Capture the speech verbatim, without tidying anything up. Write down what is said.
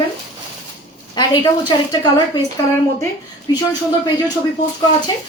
আর এটা হচ্ছে আরেকটা কালার, পেস্ট কালারের মধ্যে, ভীষণ সুন্দর। পেজের ছবি পোস্ট করা আছে।